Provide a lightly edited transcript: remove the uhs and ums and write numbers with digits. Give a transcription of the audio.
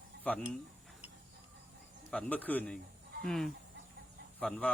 ฝันเมื่อคืนเอง อืม ฝันว่า